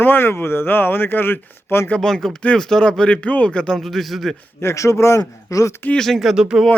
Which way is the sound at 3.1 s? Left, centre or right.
Left.